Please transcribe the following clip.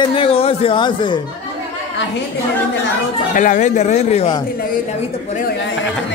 El negocio hace. A gente le vende la ropa. Se la vende Henry, va. Henry la ha visto por eso. Ya.